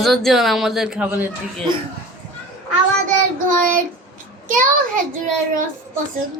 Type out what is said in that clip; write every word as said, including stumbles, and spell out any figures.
নজর দিও না আমাদের খাবারের দিকে। আমাদের ঘরে কেউ খেজুরের রস পছন্দ।